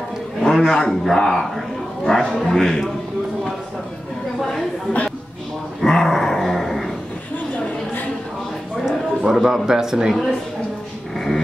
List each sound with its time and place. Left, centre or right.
0.4 s a man's voice: centre
4.4 s a sound: centre
5.8 s dog: centre
7.5 s chatter: left
8.8 s speech: centre
11.1 s dog: centre